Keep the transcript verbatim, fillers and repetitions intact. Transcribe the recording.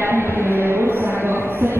Primeiro saco.